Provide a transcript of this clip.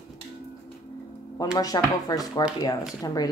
One more shuffle for Scorpio, September